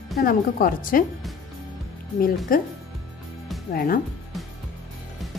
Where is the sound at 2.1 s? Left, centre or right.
Left.